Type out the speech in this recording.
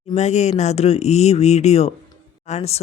ನಿಮಗೇನಾದರೂ ಈ ವಿಡಿಯೋ ಕಾಣಿಸು.